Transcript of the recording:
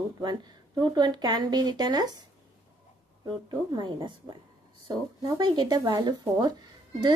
Root 1. Root 1 can be written as root 2 minus 1. So now I get the value for this.